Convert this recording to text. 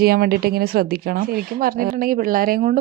ചെയ്യാൻ വേണ്ടിയിട്ട് ഇങ്ങനെ ശ്രദ്ധിക്കണം. ശരിക്കും പറഞ്ഞിട്ടുണ്ടെങ്കിൽ പിള്ളേരെയും കൊണ്ട്.